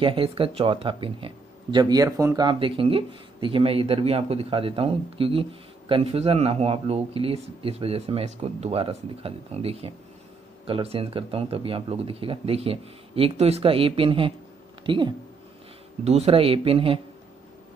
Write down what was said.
क्या है, इसका चौथा पिन है। जब ईयरफोन का आप देखेंगे, देखिए मैं इधर भी आपको दिखा देता हूँ क्योंकि कंफ्यूजन ना हो आप लोगों के लिए, इस वजह से मैं इसको दोबारा से दिखा देता हूँ। देखिए कलर चेंज करता हूँ तभी आप लोगों को दिखेगा। देखिए एक तो इसका ए पिन है, ठीक है, दूसरा ए पिन है,